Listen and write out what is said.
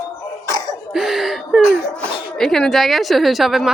এখানে জায়গায় সবাই।